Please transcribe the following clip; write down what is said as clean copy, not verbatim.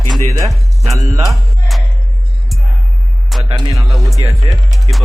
இந்த இதை நல்லா இப்போ தண்ணி நல்லா ஊற்றியாச்சு. இப்போ.